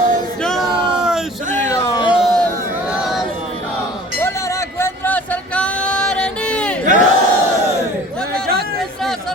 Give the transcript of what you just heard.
જય શ્રી રામ. બોલો રાઘવેન્દ્ર સરકારની. બોલો રાઘવેન્દ્ર.